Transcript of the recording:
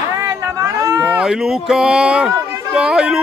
Dai Luca! Dai Luca!